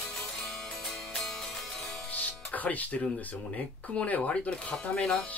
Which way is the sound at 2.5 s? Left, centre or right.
Left.